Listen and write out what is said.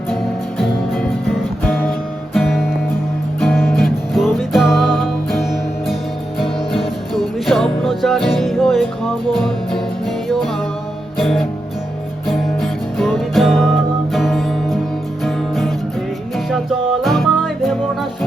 কবিতা, তুমি স্বপ্নচারিণী হয়ে খবর নিও না। কবিতা, এই নিশা চল আমায় ভেবো না।